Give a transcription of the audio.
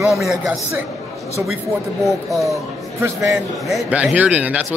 Army had got sick. So we fought the ball, Chris Van Heerden, and that's what.